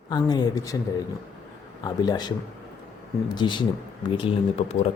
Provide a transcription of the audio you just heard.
അങ്ങനെ എവിക്ഷൻ കഴിഞ്ഞു. അഭിലാഷും ജിഷിനും വീട്ടിൽ നിന്നിപ്പോൾ പുറത്ത്.